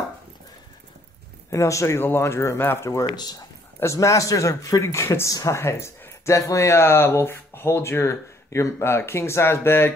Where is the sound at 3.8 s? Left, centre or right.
Left.